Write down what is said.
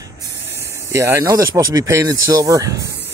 Yeah, I know they're supposed to be painted silver.